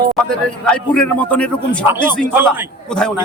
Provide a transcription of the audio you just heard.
আমাদের এই রায়পুরের মতন এরকম শান্তি শৃঙ্খলা কোথাও নাই।